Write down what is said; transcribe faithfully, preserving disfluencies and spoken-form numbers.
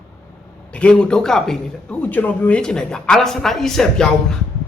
တကယ်ကိုဒုက္ခပေးနေတယ်အခုကျွန်တော်ပြောရချင်တယ်ဗျအာလာဆနာအီဆက်ပြောင်းလား။